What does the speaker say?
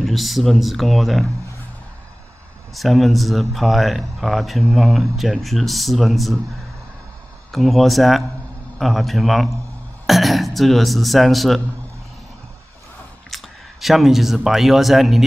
去四分之根号三，三分之派 r 平方减去四分之根号三 r 平方，这个是30。下面就是把123零。